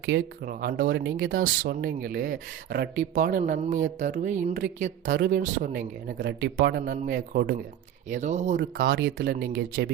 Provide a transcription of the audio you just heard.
கேட்கணும். ஆண்டவரே, நீங்கள் தான் சொன்னீங்களே, இரட்டிப்பான நன்மையை தருவேன், இன்றைக்கே தருவேன்னு சொன்னீங்க, எனக்கு இரட்டிப்பான நன்மையை கொடுங்க. ஏதோ ஒரு காரியத்தில் நீங்கள்.